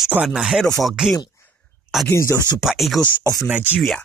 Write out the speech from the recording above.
Squad na ahead of our game against the Super Eagles of Nigeria.